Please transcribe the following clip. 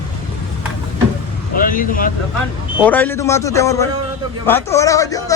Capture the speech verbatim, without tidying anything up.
ઓરાઈ લીધું માથું તે અમાર ભાઈ, માથું ઓરાવા ગયો.